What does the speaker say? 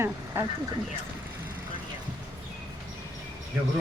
આવતી.